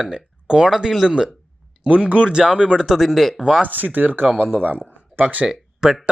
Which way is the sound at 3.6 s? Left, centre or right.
Right.